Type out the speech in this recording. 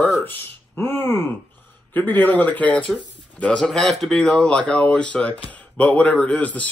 Reverse. Could be dealing with a Cancer. Doesn't have to be, though, like I always say. But whatever it is, the